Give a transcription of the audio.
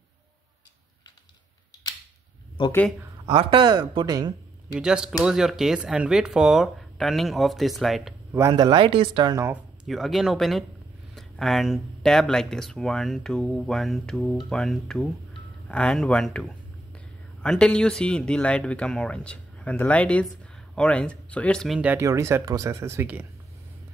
Okay, after putting, you just close your case and wait for turning off this light. When the light is turned off, you again open it and tap like this, 1 2 1 2 1 2 and 1 2, until you see the light become orange. When the light is orange, so it's mean that your reset process is begin.